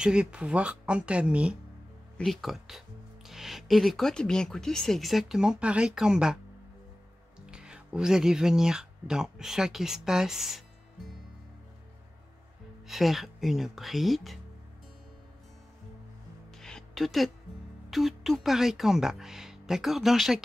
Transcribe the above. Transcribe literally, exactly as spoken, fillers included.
Je vais pouvoir entamer les côtes. Et les côtes, eh bien écoutez, c'est exactement pareil qu'en bas. Vous allez venir dans chaque espace faire une bride, tout, est, tout, tout pareil qu'en bas. D'accord? Dans chaque